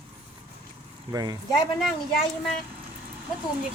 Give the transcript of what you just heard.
เบิ่ง ยายมานั่งนี่ยายมา มาตุ่ม.